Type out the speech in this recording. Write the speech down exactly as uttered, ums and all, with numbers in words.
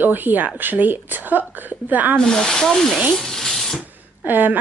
Or he actually took the animal from me. Um,